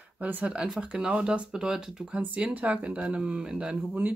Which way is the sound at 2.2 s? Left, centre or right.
Centre.